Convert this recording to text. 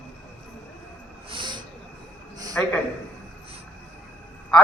आहे का नाही?